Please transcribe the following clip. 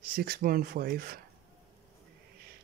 6.5.